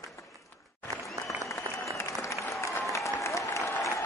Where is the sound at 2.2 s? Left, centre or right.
Left.